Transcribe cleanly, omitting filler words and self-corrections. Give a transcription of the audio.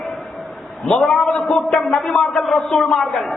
முதலாவது கூட்டம் நபிமார்கள், ரசூல்மார்கள்.